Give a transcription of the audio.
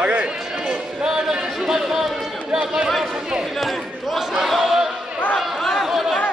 Ja, blijf maar.